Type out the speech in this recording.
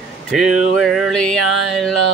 Too early I love.